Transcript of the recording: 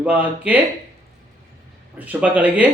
ವಿವಾಹಕ್ಕೆ ಶುಭಗಳಿಗೆ.